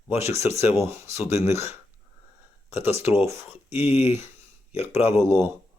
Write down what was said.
Ваших серцево-судинних катастроф і, як правило,